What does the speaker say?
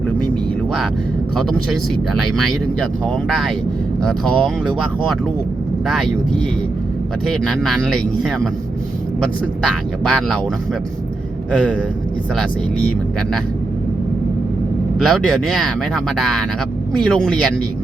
หรือไม่มีหรือว่าเขาต้องใช้สิทธิ์อะไรไหมถึงจะท้องได้ ท้องหรือว่าคลอดลูกได้อยู่ที่ประเทศนั้นๆอะไรเงี้ยมันซึ่งต่างจากบ้านเราเนาะแบบ เออ อิสระเสรีเหมือนกันนะ แล้วเดี๋ยวนี้ไม่ธรรมดานะครับ มีโรงเรียนอีก